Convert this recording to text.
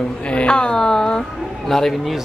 And Aww. Not even use